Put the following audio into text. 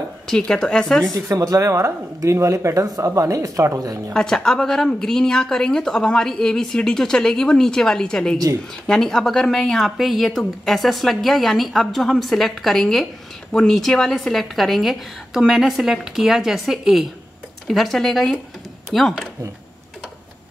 ठीक है, तो SS green टिक से मतलब है हमारा ग्रीन वाले पैटर्न्स अब आने स्टार्ट हो जाएंगे। अच्छा, अब अगर हम ग्रीन यहाँ करेंगे तो अब हमारी ABCD जो चलेगी वो नीचे वाली चलेगी। यानी अब अगर मैं यहाँ पे ये तो SS लग गया, यानी अब जो हम सिलेक्ट करेंगे वो नीचे वाले सिलेक्ट करेंगे। तो मैंने सिलेक्ट किया जैसे A, इधर चलेगा ये यूँ।